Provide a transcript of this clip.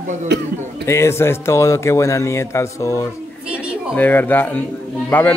Eso es todo, qué buena nieta sos. Sí, dijo. De verdad, va a ver.